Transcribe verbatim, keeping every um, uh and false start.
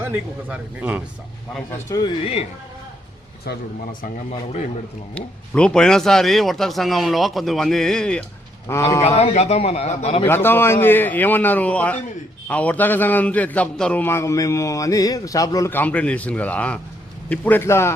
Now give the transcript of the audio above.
నీకు ఒకసారి నేను చూపిస్తా. మనం ఫస్ట్ ఇది ఒకసారి చూడు, మన సంఘం ద్వారా కూడా ఏం పెడుతున్నాము. ఇప్పుడు పోయినసారి వర్తక సంఘంలో కొంతమంది ఆ, అది గతం గతం మన మనం ఇప్పుడు గతం అయింది ఏమన్నారు? ఆ- ఆ వర్తక సంఘం నుంచి ఎట్లా ఆపుతారు మాకు మేము అని షాప్లో వాళ్ళు కంప్లైంట్ చేసింది కదా. ఇప్పుడు ఎట్లా?